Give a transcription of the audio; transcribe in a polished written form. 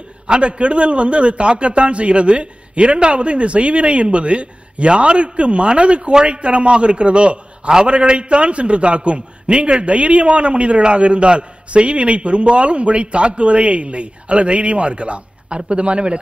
அந்த கெடுதல் வந்து அது தாக்கத்தான் செய்கிறது. இரண்டாவது, இந்த செய்வினை என்பது யாருக்கு மனது கோழைத்தனமாக இருக்கிறதோ அவர்களைத்தான் சென்று தாக்கும். நீங்கள் தைரியமான மனிதர்களாக இருந்தால் செய்வினை பெரும்பாலும் உங்களை தாக்குவதே இல்லை. அல்ல தைரியமா இருக்கலாம். அற்புதமான விளக்கம்.